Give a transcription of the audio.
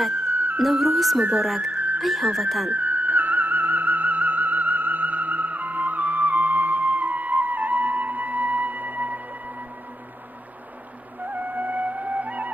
Наврӯз муборак, ай ҳамватан!